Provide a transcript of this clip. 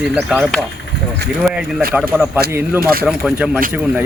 ఇళ్ళ కడప 25 ఇళ్ళ కడపల 10 ఇండ్లు మాత్రం కొంచెం మంచిగా ఉన్నాయి.